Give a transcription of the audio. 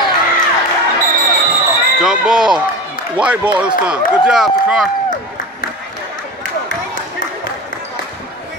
Jump ball. White ball this time. Good job, Takar.